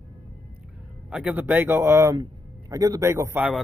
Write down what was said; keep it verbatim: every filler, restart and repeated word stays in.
I give the bagel, um, I give the bagel five out.